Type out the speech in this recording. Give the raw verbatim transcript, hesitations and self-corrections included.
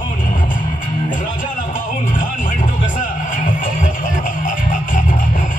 राजाला पाहून खान म्हणतो कसा?